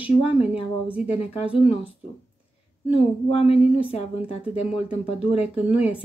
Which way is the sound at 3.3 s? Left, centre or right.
Left.